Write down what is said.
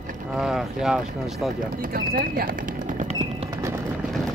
Ach ja, is naar de stad, ja. Die kant, hè? Ja.